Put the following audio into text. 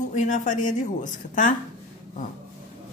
E na farinha de rosca, tá? Ó.